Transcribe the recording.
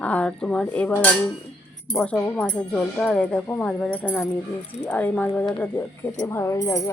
আর তোমার এবার আমি বসাবো মাছের ঝোলটা। আর এই দেখো মাছ ভাজাটা নামিয়ে দিয়েছি। আর এই মাছ ভাজাটা খেতে ভালোই লাগে।